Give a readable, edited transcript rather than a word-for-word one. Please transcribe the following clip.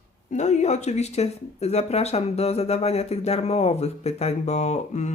No i oczywiście zapraszam do zadawania tych darmowych pytań, bo